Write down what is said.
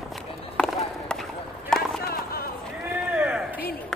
Yeah.